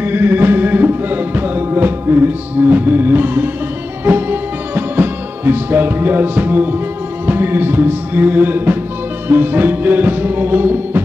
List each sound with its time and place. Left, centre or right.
0.0 s music: right